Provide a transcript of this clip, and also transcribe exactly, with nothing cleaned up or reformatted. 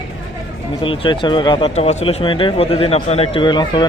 মিতালি ছয় ছাড়বে রাত আটটা পাঁচচল্লিশ মিনিটে। প্রতিদিন আপনারা একটি করে লঞ্চ পাবেন।